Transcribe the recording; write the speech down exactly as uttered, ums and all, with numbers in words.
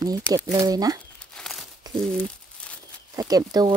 นี้เก็บเลยนะ คือ ถ้าเก็บโด